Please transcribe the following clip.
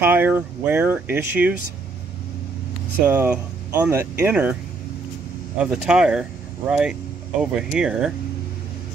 Tire wear issues. So on the inner of the tire right over here,